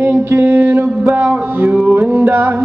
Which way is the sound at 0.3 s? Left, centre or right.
Right.